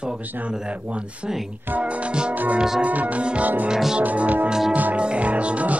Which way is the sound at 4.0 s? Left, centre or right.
Right.